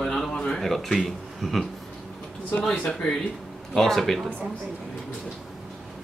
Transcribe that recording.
Another one, right? I got three. So now you separate already? All separated. All separated.